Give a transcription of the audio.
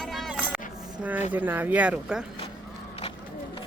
સાંજના વ્યારું કા.